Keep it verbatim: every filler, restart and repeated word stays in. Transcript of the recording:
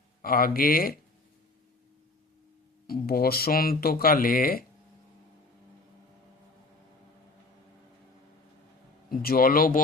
আগে বসন্তকালে জল।